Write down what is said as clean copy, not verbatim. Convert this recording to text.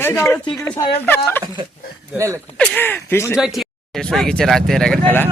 শেষ হয়ে গেছে রাতে র্যাকেট খেলা।